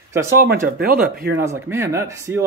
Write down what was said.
So I saw a bunch of buildup here and I was like, man, that sea